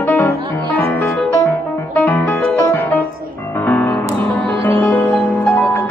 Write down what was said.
(no speech)